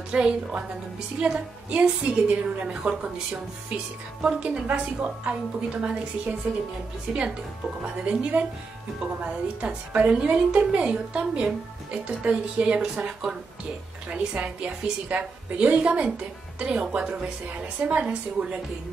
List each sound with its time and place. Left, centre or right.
0.1 s a woman's voice: centre
14.1 s a woman's voice: right